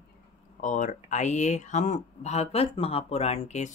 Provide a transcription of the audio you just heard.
और आइए हम भागवत महापुराण के।